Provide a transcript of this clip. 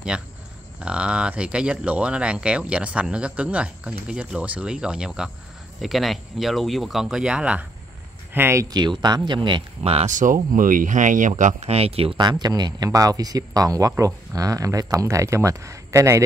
Nha. Đó, thì cái vết lũa nó đang kéo và nó sành nó rất cứng rồi, có những cái vết lũa xử lý rồi nha bà con. Thì cái này em giao lưu với bà con có giá là 2.800.000, mã số 12 nha bà con, 2.800.000, em bao phí ship toàn quốc luôn. Đó, em lấy tổng thể cho mình. Cái này đi.